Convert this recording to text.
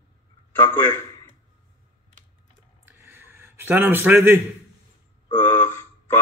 Tako je. Šta nam sledi? Pa